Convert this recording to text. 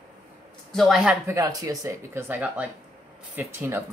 So I had to pick out a TSA because I got like 15 of them.